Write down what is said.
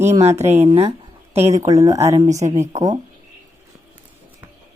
ಈ ಮಾತ್ರೆಯನ್ನು ತೆಗೆದುಕೊಳ್ಳಲು ಆರಂಭಿಸಬೇಕು.